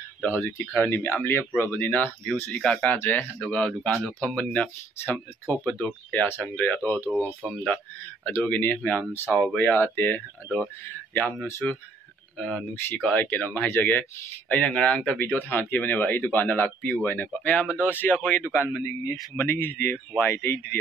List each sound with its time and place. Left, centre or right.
0.2 s speech: left
4.9 s speech: left
5.7 s speech: centre
11.6 s speech: centre
18.5 s a man's voice: left